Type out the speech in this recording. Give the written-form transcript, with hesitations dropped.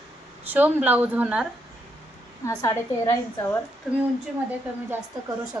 Shome blouse होणार 13.5 इंचावर. तुम्ही उंचीमध्ये कमी जास्त करू शकता.